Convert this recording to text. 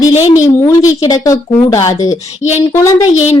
அதிலே நீ மூழ்கி கிடக்க கூடாது. என் குழந்தையே,